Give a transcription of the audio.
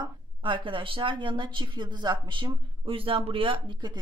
Arkadaşlar, yanına çift yıldız atmışım. O yüzden buraya dikkat.